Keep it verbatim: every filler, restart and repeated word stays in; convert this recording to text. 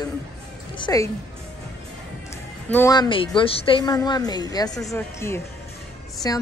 Não sei. Não amei. Gostei, mas não amei. Essas aqui, cento